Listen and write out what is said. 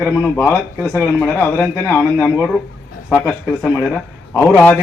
ಕಾರ್ಯಕ್ರಮನು ಭಾಳ ಕೆಲಸಗಳನ್ನು ಮಾಡ್ಯಾರ. ಅದರಂತೆಯೇ ಆನಂದ್ ನ್ಯಾಮಗೌಡರು ಸಾಕಷ್ಟು ಕೆಲಸ ಮಾಡ್ಯಾರ. ಅವ್ರ ಹಾದಿ.